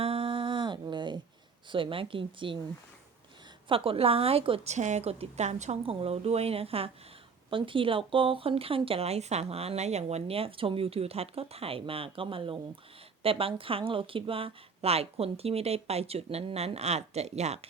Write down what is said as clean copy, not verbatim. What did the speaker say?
ากเลย สวยมากจริงๆ ฝากกดไลค์ กดแชร์ กดติดตามช่องของเราด้วยนะคะ บางทีเราก็ค่อนข้างจะไร้สาระนะ อย่างวันเนี้ยชมวิวทิวทัศน์ก็ถ่ายมาก็มาลง แต่บางครั้งเราคิดว่าหลายคนที่ไม่ได้ไปจุดนั้นๆ อาจจะอยาก